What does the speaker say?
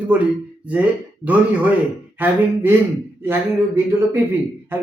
বলি যে ধনী হয়ে, having been, having been হলো পিপি।